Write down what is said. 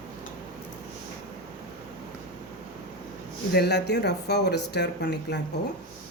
இது எல்லாத்தையும் ரஃப்பாக ஒரு ஸ்டர் பண்ணிக்கலாம். இப்போது.